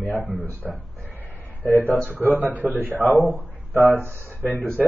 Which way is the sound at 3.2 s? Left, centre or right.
Right.